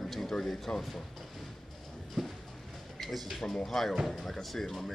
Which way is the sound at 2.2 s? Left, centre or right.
Centre.